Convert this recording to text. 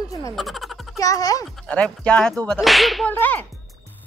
क्या है? अरे क्या है तू बता। क्यों झूठ बोल रहा है?